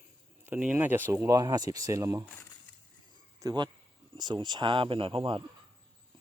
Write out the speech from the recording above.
ตัวนี้น่าจะสูง150เซนแล้วมั้ง ถือว่า สูงช้าไปหน่อยเพราะว่า